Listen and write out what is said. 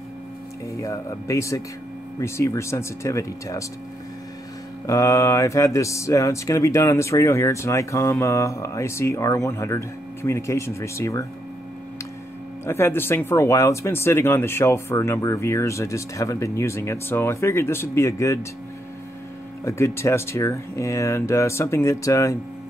A basic receiver sensitivity test. I've had this, it's going to be done on this radio here. It's an ICOM ICR100 communications receiver. I've had this thing for a while. It's been sitting on the shelf for a number of years. I just haven't been using it. So I figured this would be a good test here, and something that